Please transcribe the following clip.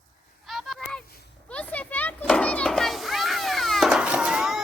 Ama bu sefer kutuyla kaydıralım.